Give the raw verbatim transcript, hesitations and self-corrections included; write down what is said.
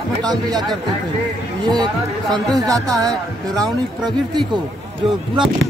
में टांग लिया करते थे। ये एक संदेश जाता है कि रावणी प्रवृत्ति को जो बुरा।